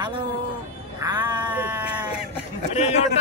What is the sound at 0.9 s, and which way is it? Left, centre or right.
Sheep, centre.